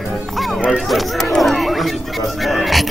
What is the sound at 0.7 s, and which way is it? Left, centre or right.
Chatter, centre.